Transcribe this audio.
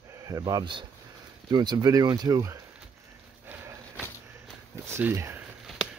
Yeah, Bob's doing some videoing too. Let's see.